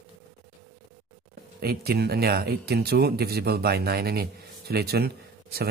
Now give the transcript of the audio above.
18 a nih a, 18 chu divisible by 9 a nih. Chuleiin chun